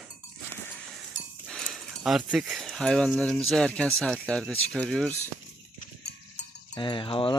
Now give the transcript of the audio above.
Artık hayvanlarımızı erken saatlerde çıkarıyoruz. Havalar